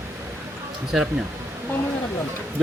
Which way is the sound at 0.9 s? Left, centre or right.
Centre.